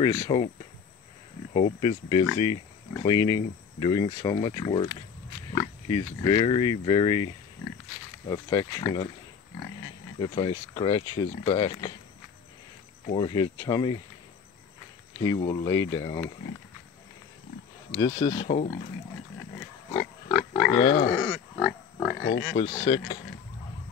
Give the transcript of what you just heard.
Is Hope. Hope is busy cleaning, doing so much work. He's very, very affectionate. If I scratch his back or his tummy, he will lay down. This is Hope. Yeah, Hope was sick.